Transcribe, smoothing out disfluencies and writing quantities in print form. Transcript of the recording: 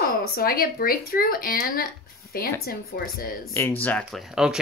Oh, so I get Breakthrough and Phantom Forces. Exactly.